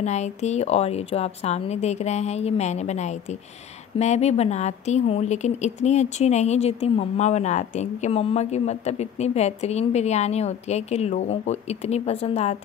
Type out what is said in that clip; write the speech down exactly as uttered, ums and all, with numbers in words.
बनाई थी और ये जो आप सामने देख रहे हैं ये मैंने बनाई थी। मैं भी बनाती हूँ लेकिन इतनी अच्छी नहीं जितनी मम्मा बनाती हैं, क्योंकि मम्मा की मतलब इतनी बेहतरीन बिरयानी होती है कि लोगों को इतनी पसंद आती।